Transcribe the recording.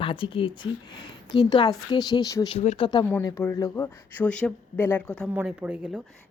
ভাজি খেয়েছি, কিন্তু আজকে সেই শৈশবের কথা মনে পড়লো গো, শৈশব বেলার কথা মনে পড়ে গেল।